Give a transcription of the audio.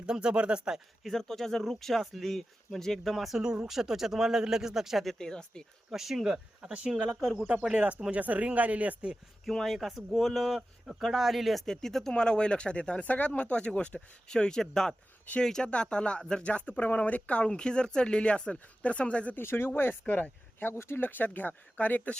एकदम जबरदस्त आहे. ही जर त्वचा जर वृक्ष असली, म्हणजे एकदम असं वृक्ष त्वचा तुम्हाला लगेच लक्षात येते असते. किंवा शिंग, आता शिंगाला करगुटा पडलेला असतो, म्हणजे असं रिंग आलेली असते किंवा एक असं गोल कडा आलेली असते, तिथं तुम्हाला वय लक्षात येतं. आणि सगळ्यात महत्त्वाची गोष्ट, शेळीचे दात. शेळीच्या दाताला जर जास्त प्रमाणामध्ये काळुंखी जर चढलेली असेल तर समजायचं ती शेळी वयस्कर आहे. ह्या गोष्टी लक्षात घ्या, कारण एक तर.